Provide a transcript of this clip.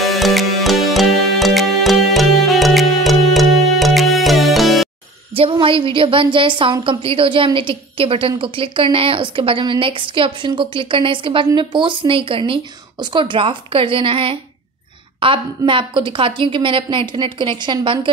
जब हमारी वीडियो बन जाए, साउंड कंप्लीट हो जाए, हमने टिक के बटन को क्लिक करना है। उसके बाद हमने नेक्स्ट के ऑप्शन को क्लिक करना है। इसके बाद हमने पोस्ट नहीं करनी, उसको ड्राफ्ट कर देना है। अब मैं आपको दिखाती हूँ कि मैंने अपना इंटरनेट कनेक्शन बंद कर।